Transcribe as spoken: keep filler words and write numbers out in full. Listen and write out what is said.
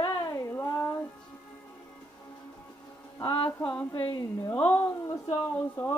Daylight. I can't feel on the soul, so.